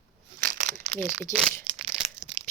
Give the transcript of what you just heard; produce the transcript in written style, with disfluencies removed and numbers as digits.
1, 2, 3.